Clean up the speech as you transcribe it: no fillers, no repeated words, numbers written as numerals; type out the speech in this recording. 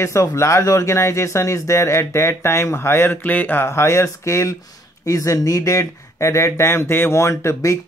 Case of large organization is there, at that time higher scale is needed. At that time they want big.